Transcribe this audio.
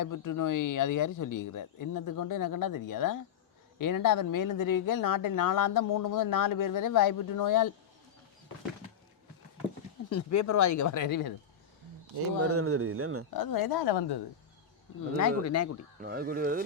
புற்றுநோய் அதிகாரி சொல்லியிருக்கிறார். என்னத்துக்கு கொண்டு எனக்குண்டா தெரியாதா? ஏனென்றால் அவர் மேலும் தெரிவிக்க நாட்டில் நாளாந்தம் 3 முதல் 4 பேர் வரை வாய் புற்றுநோயால் பேப்பர் வாசிக்க வர அறிவு. ஏன் வருதுன்னு தெரியல என்ன? அது எதால வந்தது? நாய்க்குட்டி நாய்க்குட்டி. நாய்க்குட்டி வருது.